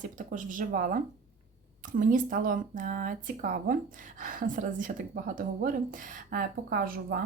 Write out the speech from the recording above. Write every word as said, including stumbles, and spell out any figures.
Також вживала. Мені стало цікаво, зараз я так багато говорю, покажу вам.